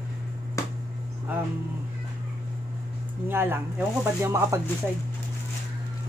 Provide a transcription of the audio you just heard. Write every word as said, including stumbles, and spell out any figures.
Um, yun nga lang, ewan ko ba't di ako makapag-decide.